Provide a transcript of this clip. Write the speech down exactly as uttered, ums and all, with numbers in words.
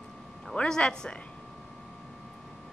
Now, what does that say?